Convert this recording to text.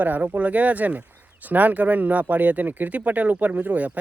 આરોપો લગાવ્યા છે ને સ્નાન કરવાની ના પાડી હતી અને કીર્તિ પટેલ ઉપર મિત્રો.